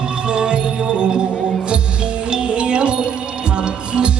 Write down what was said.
เคยอยู่คนเดียวทำเคี